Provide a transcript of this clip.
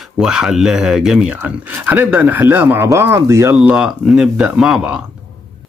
وحلها جميعا. هنبدأ نحلها مع بعض، يلا نبدأ مع بعض.